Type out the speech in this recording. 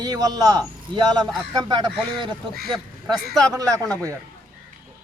ఈ వల్ల ఇవాళ అక్కంపేట పొలిమేర తొక్కే ప్రస్తావన లేకుండా పోయారు.